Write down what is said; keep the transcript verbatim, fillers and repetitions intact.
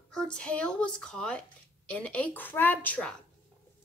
Her tail was caught in a crab trap.